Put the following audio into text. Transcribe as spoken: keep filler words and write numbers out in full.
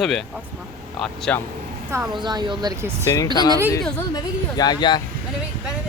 Tabii. Atma. Atacağım. Tamam o zaman yolları kes. Bir de Senin kanal değil. nereye gidiyoruz oğlum? Eve gidiyoruz. ya. Gel gel. Ben eve, ben eve.